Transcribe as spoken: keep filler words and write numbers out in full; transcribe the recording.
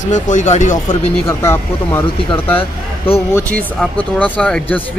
में कोई गाड़ी ऑफर भी नहीं करता आपको, तो मारुति करता है, तो वो चीज़ आपको थोड़ा सा एडजस्ट भी।